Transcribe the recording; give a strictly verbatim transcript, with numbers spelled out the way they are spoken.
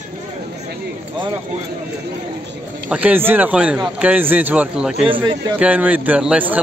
أنا خويا. كاين زين أخويا، كاين زين تبارك الله، كاين زين، كاين ما يدار، الله يسخر.